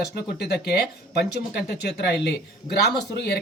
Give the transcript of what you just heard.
ದರ್ಶನ ಕೊಟ್ಟಿದ್ದಕ್ಕೆ ಪಂಚಮುಖ ಅಂತ ಕ್ಷೇತ್ರ ಇಲ್ಲಿ ಗ್ರಾಮಸ್ಥರು.